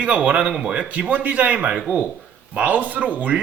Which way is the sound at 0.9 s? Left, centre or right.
Right.